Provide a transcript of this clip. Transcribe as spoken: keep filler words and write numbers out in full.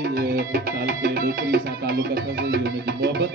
تعلقي ڏوڪري سان تعلق اٿس، اهو هن جي محبت۔